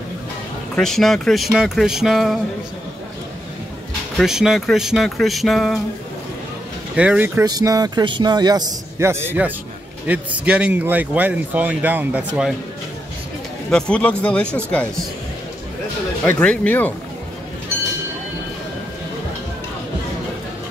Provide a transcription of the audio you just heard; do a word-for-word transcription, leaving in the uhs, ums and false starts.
Krishna, Krishna, Krishna. Krishna, Krishna, Krishna. Hare Krishna, Krishna. Yes, yes, yes. It's getting like wet and falling down, that's why. The food looks delicious, guys. A great meal.